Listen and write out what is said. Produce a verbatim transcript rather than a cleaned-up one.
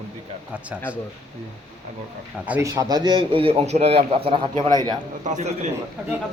আচ্ছা আচ্ছা। আগর। আর এই সাদা যে ওই যে অংশটা আপনারা কাটিয়ে ফেলাইরা।